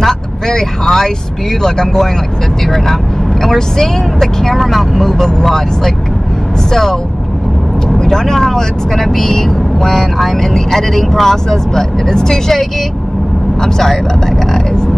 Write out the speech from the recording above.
Not very high speed, like I'm going like 50 right now. And we're seeing the camera mount move a lot. It's like, so we don't know how it's gonna be when I'm in the editing process, but if it's too shaky, I'm sorry about that, guys.